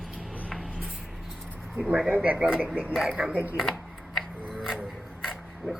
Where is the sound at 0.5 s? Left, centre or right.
Centre.